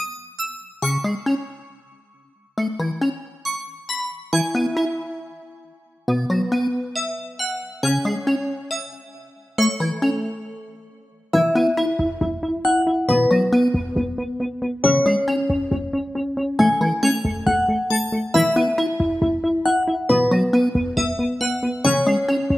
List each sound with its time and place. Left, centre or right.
0.0 s music: centre
2.5 s music: centre
6.0 s music: centre
8.4 s music: centre
9.6 s music: centre
11.3 s music: centre